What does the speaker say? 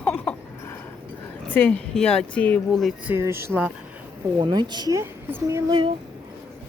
Це я цією вулицею йшла поночі з Мілою.